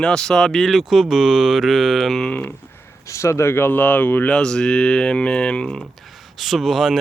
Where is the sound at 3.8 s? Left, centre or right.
Left.